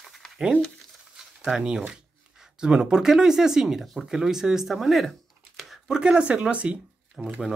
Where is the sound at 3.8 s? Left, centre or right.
Centre.